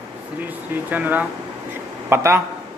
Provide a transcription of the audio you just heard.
श्री श्रीचंद राम। पता?